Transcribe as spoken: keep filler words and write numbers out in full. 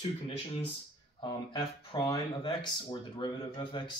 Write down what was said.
Two conditions, um, f prime of x, or the derivative of x,